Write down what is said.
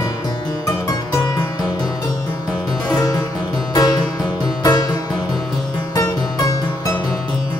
(no speech)